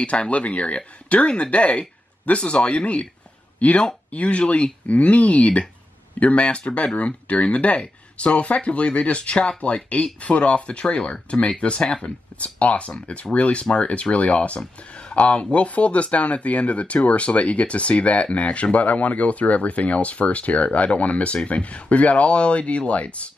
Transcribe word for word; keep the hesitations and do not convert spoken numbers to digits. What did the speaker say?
Daytime living area. During the day, this is all you need. You don't usually need your master bedroom during the day. So effectively, they just chopped like eight foot off the trailer to make this happen. It's awesome. It's really smart. It's really awesome. Um, we'll fold this down at the end of the tour so that you get to see that in action, but I want to go through everything else first here. I don't want to miss anything. We've got all L E D lights.